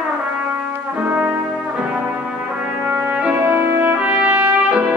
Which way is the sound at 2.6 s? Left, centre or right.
Right.